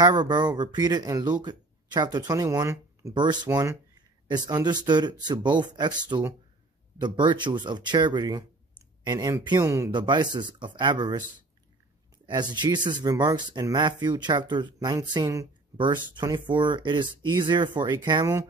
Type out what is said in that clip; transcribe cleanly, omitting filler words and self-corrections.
Parable repeated in Luke chapter 21, verse 1, is understood to both extol the virtues of charity and impugn the vices of avarice. As Jesus remarks in Matthew chapter 19, verse 24, it is easier for a camel